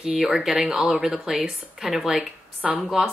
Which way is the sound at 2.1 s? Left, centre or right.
Right.